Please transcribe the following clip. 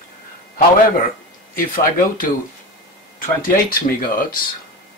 However, if I go to 28 megahertz,